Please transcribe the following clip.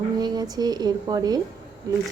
হয়ে গেছে। এরপরে লুচি।